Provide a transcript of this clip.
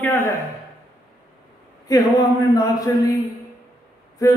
क्या है कि हवा हमने नाक से ली, फिर।